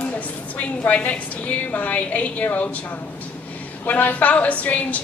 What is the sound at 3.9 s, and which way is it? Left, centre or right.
A woman's voice, left.